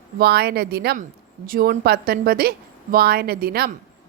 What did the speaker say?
വായന ദിനം. ജൂൺ 19 വായന ദിനം.